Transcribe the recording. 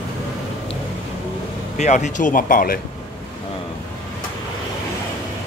พี่เอาทิชชู่มาเป่าเลย